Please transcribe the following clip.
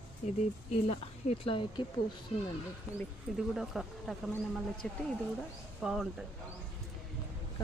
ఇది ఇలా ఇట్లా ఎక్కి పూస్తుందండి. ఇది కూడా ఒక రకమైన మల్లె చెట్టు. ఇది కూడా బాగుంటుంది.